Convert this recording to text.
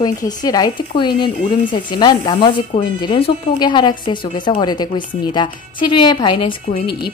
캐시, 라이트코인은 오름세지만 나머지 코인들은 소폭의 하락세 속에서 거래되고 있습니다. 7위의 바이낸스 코인이